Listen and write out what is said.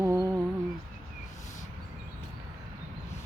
(no speech)